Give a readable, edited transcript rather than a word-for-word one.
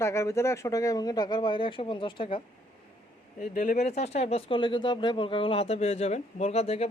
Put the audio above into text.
ঢাকার ভিতরে 100 টাকা এবং ঢাকার বাইরে 150 টাকা। এই ডেলিভারি চার্জটা অ্যাডভান্স করলে কিন্তু আপনি বোরকাগুলো হাতে পেয়ে যাবেন। বোরকা দেখে।